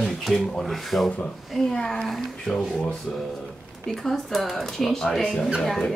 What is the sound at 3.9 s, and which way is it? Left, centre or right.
Speech, centre.